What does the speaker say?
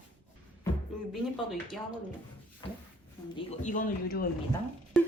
여기 미니바도 있긴 하거든요. 네? 근데 이거는 유료입니다.